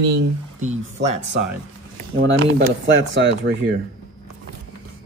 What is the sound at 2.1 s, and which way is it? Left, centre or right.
Speech, right.